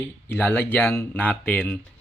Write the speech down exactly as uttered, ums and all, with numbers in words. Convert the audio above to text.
Ilalagyan natin.